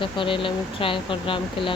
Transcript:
করিলাম, ট্রাই করলাম কিলা।